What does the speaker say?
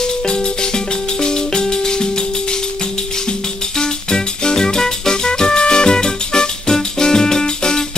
(no speech)